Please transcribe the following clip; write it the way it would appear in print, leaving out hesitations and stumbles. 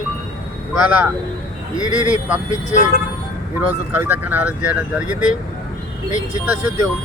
ఇవాళ ఈడీని పంపించి ఈరోజు కవితక్కని అరెస్ట్ చేయడం జరిగింది. మీకు చిత్తశుద్ధి.